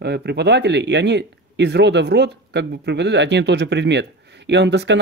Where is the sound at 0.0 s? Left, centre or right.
Right.